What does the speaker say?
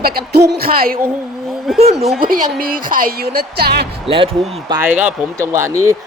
ไปกับทุ่มไข่โอ้โห หนูก็ยังมีไข่อยู่นะจ๊ะแล้วทุ่มไปครับผมจังหวะนี้